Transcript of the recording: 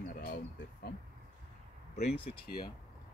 Around the farm, brings it here.